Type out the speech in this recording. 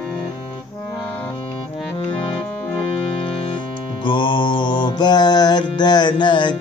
Govardhana.